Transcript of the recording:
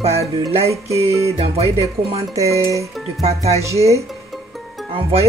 Pas de liker, d'envoyer des commentaires, de partager. Envoyez.